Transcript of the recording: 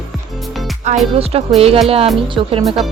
আইব্রোসটা হয়ে গেলে আমি চোখের মেকআপ।